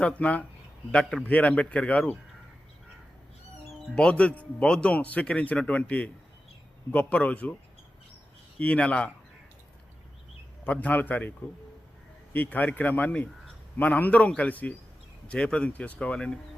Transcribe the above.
రత్న doctor BR Ambedkar గారు బౌద్ధం స్వీకరించినటువంటి గొప్ప రోజు ఈ నెల 14 తారీఖు. ఈ కార్యక్రమాన్ని మనందరం కలిసి జయప్రదం చేసుకోవాలని.